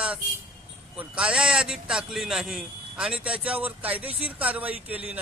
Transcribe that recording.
काळ्या यादीत टाकली नाही आणि त्याच्यावर कायदेशीर कारवाई केली नाही.